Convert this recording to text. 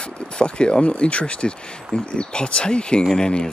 Fuck it, I'm not interested in partaking in any of